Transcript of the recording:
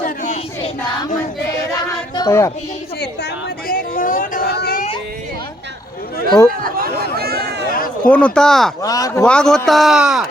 तयार. हो, कोण होता? वाघ होता.